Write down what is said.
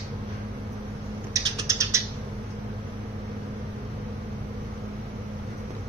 (no speech)